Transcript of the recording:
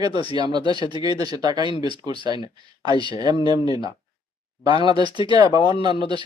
গেতেছি, আমরা দেশে থেকে এই দেশে টাকা ইনভেস্ট করছি আইসে এমনি এমনি না, বাংলাদেশ থেকে বা অন্যান্য দেশে।